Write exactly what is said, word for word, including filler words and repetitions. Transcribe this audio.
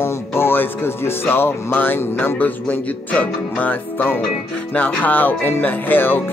Boys, cause you saw my numbers when you took my phone. Now how in the hell